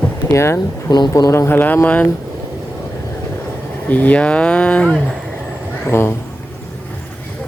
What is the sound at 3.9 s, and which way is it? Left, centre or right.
Speech, centre.